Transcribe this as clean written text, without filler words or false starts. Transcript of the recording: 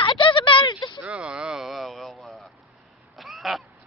It doesn't matter. Just Oh, well.